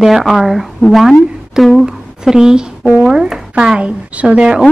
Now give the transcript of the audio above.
There are 1, 2, 3, 4, 5. So there are